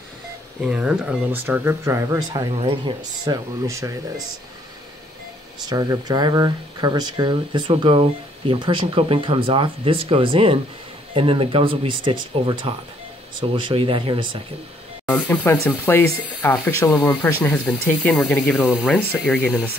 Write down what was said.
And our little Star Grip driver is hiding right here. So let me show you this. Star Grip driver, cover screw. This will go, the impression coping comes off, this goes in, and then the gums will be stitched over top. So we'll show you that here in a second. Implants in place, fixture level impression has been taken. We're going to give it a little rinse, so irrigate in a second.